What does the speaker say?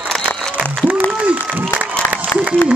Blake.